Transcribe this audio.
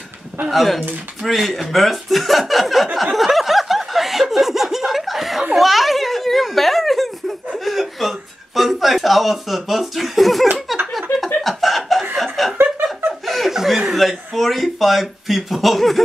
I'm pretty embarrassed. Why are you embarrassed? But fun fact, I was a bus driver with like 45 people.